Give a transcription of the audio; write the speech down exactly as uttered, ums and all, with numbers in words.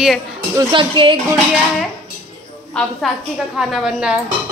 ये उसका केक गुड़ गया है, अब साक्षी का खाना बन रहा है।